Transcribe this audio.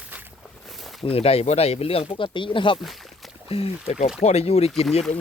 มือใดบ่ได้เป็นเรื่องปกตินะครับ แต่ก็พอได้อยู่ได้กินอยู่